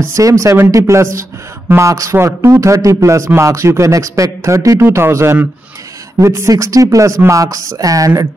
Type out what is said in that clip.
Same 70 plus marks for 230 plus marks, you can expect 32,000. With 60 plus marks and